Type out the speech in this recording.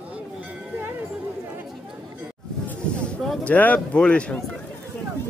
Jai Bhole Shankar.